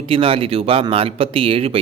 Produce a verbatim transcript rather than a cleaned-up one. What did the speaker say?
നാല് രൂപ നാൽപ്പത്തി ഏഴ്.